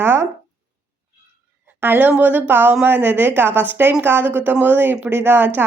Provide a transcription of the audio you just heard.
அழும்போது பாவமாக இருந்தது. ஃபஸ்ட் டைம் காது குத்தும் போது இப்படி தான்.